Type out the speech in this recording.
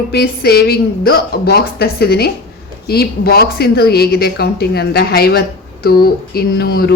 Rupees ಸೇವಿಂಗ್ದು box ತರಿಸಿದ್ದೀನಿ. ಈ ಬಾಕ್ಸಿಂದು ಹೇಗಿದೆ counting ಅಂದರೆ 50, 200.